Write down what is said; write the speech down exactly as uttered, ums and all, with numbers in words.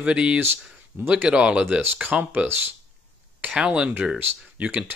Look at all of this. Compass, calendars. You can